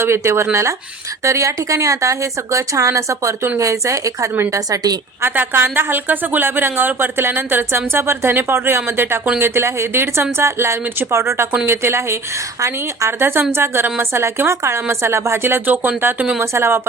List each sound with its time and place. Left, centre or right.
0.0 s a woman's voice: right
5.2 s a woman's voice: right
16.4 s a woman's voice: right